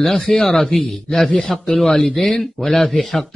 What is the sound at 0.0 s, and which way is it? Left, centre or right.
Speech, centre.